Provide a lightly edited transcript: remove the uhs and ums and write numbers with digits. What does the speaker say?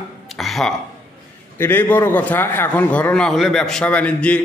হ্যাঁ, এটাই বড় কথা। এখন ঘটনা হলে ব্যবসা বাণিজ্যে।